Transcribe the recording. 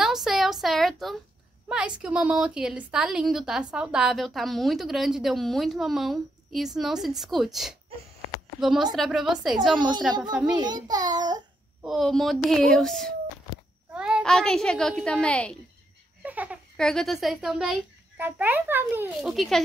Não sei ao certo, mas que o mamão aqui, ele está lindo, tá saudável, tá muito grande, deu muito mamão. Isso não se discute. Vou mostrar pra vocês. Vamos mostrar pra família? Oh, meu Deus. Oi, ah, quem chegou aqui também. Pergunta vocês também. Tá bem, família? O que que a